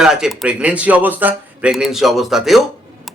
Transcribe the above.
আছে প্রেগনেন্সি অবস্থা, প্রেগনেন্সি অবস্থাতেও।